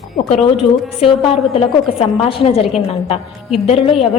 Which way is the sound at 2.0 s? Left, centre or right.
Left.